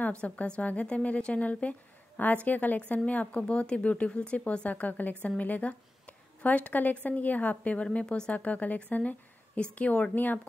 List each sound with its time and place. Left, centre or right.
0.2 s speech: left
4.6 s speech: left